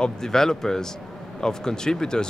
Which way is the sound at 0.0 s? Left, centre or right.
Centre.